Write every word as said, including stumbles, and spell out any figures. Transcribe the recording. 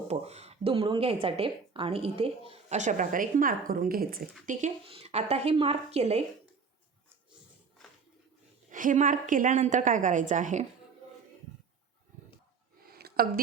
दुमडून घ्यायचा टेप आणि इथे अशा प्रकारे एक मार्क करून घ्यायचं आहे. ठीक आहे, आता हे मार्क केलंय, हे मार्क केल्यानंतर काय करायचं आहे, अगदी.